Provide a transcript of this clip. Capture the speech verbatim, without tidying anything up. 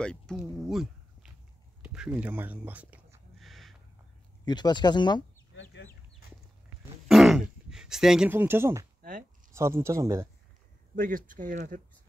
Ay, buy. Shuncha mashina bosib. YouTube'a chiqasingmi? Стоянка ni puli necha so'm? He? Soati necha so'm bu yerda? Bir girib chiqqan yigirma to'rt.